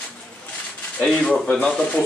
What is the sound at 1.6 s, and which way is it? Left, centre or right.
Speech, centre.